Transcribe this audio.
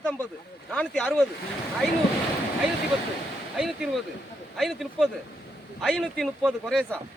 450, 460, 500, 510, 520, 530, 530 குரேசா.